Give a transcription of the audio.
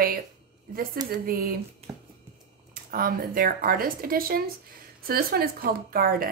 This is the their artist editions. So this one is called Garden.